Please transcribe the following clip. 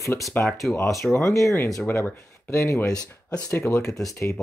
Flips back to Austro-Hungarians or whatever. But anyways, let's take a look at this table.